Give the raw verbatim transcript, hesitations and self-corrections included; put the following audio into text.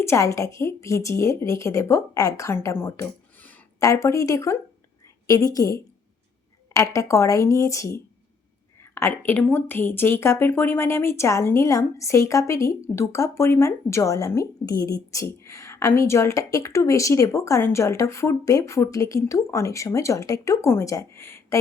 চালটাকে ভিজিয়ে রেখে দেব এক ঘন্টা মতো। তারপরেই দেখুন, এদিকে একটা কড়াই নিয়েছি, আর এর মধ্যেই যেই কাপের পরিমাণে আমি চাল নিলাম সেই কাপেরই দু কাপ পরিমাণ জল আমি দিয়ে দিচ্ছি। আমি জলটা একটু বেশি দেবো, কারণ জলটা ফুটবে, ফুটলে কিন্তু অনেক সময় জলটা একটু কমে যায়। তাই।